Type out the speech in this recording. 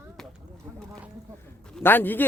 난 이게.